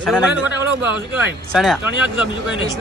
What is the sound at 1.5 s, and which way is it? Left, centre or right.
Speech, centre.